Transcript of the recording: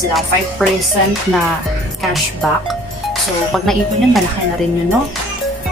Silang 5% na cashback. So, pag naipon yun, malaki na rin yun, no?